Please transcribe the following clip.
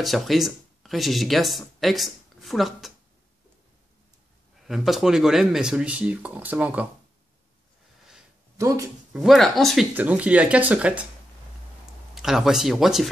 De surprise, Regigigas ex Full Art. J'aime pas trop les golems, mais celui-ci, ça va encore. Donc voilà, ensuite, donc il y a 4 secrètes. Alors voici Roi.